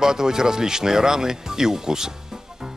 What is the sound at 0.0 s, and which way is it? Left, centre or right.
Speech, centre.